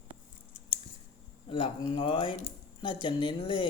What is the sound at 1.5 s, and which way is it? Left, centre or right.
Speech, left.